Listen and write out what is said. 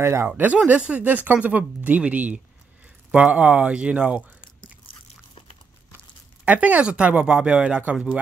Right out. This one, this comes with a DVD. But, you know, I think there's a type of Barbaria that comes with.